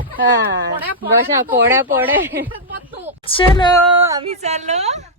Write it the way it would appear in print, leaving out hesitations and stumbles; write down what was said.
हा बशा पोड्या पोडे. चलो, आम्ही चाललो.